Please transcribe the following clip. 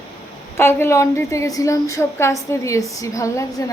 কালকে লন্ড্রিতে গেছিলাম, সব কাচতে দিয়ে এসেছি, ভাল লাগছে না।